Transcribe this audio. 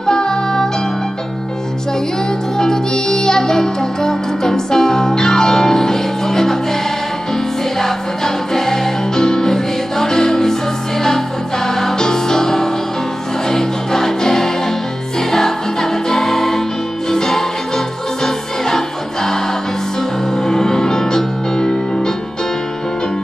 Pas. Joyeux crocodile avec un cœur gros comme ça. Il est tombé par terre, c'est la faute à Voltaire. Le nez dans le ruisseau, c'est la faute à Rousseau. Joyeux ton caractère, c'est la faute à Voltaire. Disait les autres Rousseau, c'est la faute à Rousseau.